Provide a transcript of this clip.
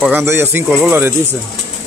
Pagando ella $5, dice.